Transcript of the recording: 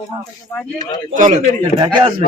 চলো। ব্যাগে আসবে।